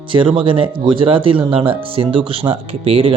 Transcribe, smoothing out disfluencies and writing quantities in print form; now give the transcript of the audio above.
ചെറുമകന് ഗുജറാത്തിൽ നിന്നാണ് സിന്ധു കൃഷ്ണ പേര്.